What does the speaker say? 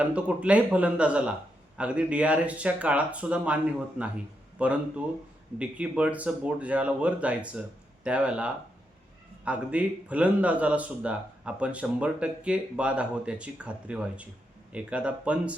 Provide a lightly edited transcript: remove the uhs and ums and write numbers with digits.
कारण तो कुठल्याही फलंदाजाला अगदी DRSच्या काळात सुद्धा मान्य होत नाही. परंतु डिकी बर्डचं बोट ज्यावेळेला वर जायचं, त्यावेळेला अगदी फलंदाजाला सुद्धा आपण 100% बाद आहोत याची खात्री व्हायची. एखादा पंच.